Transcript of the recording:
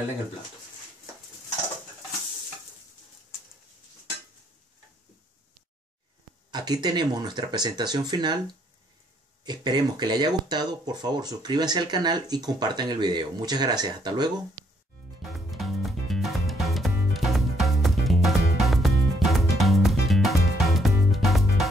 En el plato. Aquí tenemos nuestra presentación final. Esperemos que le haya gustado. Por favor, suscríbanse al canal y compartan el video. Muchas gracias. Hasta luego.